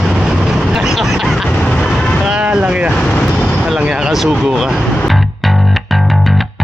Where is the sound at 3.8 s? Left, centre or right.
Centre.